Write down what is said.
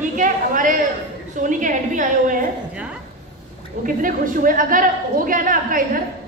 ठीक है, हमारे सोनी के हेड भी आए हुए हैं, वो कितने खुश हुए। अगर हो गया ना आपका इधर।